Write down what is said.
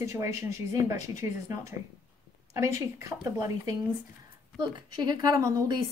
Situation she's in, but she chooses not to. I mean, she could cut the bloody things. Look, she could cut them on all these.